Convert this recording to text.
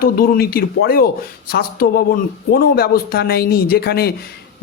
দুর্নীতির পরেও স্বাস্থ্য ভবন কোনো ব্যবস্থা নেয়নি, যেখানে।